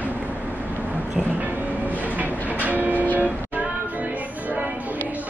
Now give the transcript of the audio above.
Okay.